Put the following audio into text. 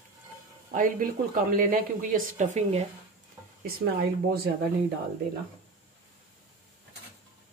Oil बिल्कुल कम लेना है क्योंकि ये स्टफिंग है, इसमें ऑयल बहुत ज़्यादा नहीं डाल देना।